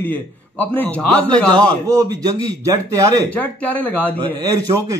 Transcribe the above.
लिए अपने जहाज लगा दिए, वो भी जंगी जेट तैयारे लगा दिए एयर शो के।